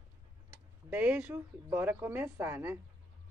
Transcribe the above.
Beijo e bora começar, né?